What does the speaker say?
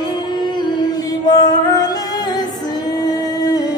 वाले से।